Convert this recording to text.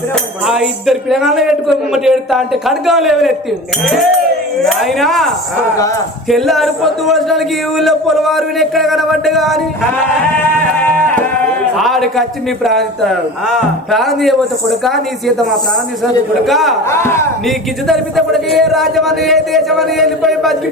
ఆ ఇద్దరు పిల్లగాళ్ళ పెట్టుకొని ముంగట ఏడుతా అంటే ఖడ్గం లేవనెత్తింది. నాయనా తెల్లారి పొద్దు వర్షాలకి ఈ ఊళ్ళో పొలవారు ఎక్కడ కనబడ్డ గాని ఆడికచ్చి మీ ప్రాణిస్తాడు. ప్రాణం తీయబోతే కొడుక నీ సీత మా ప్రాణం తీసే కొడుక నీ గిజ్జ తరిపితే కొడుక ఏ రాజ్యమని ఏ దేశమని వెళ్ళిపోయి బతికి.